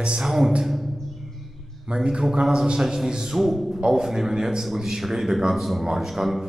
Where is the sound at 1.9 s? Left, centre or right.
Right.